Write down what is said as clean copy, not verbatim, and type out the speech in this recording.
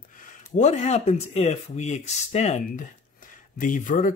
What happens if we extend the vertical